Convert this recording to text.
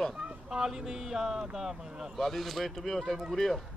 Alin e, ia, da, mă. Alin e băietul meu, ăsta e mugurier.